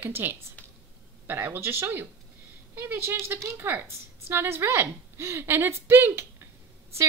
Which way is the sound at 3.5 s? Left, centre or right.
Right.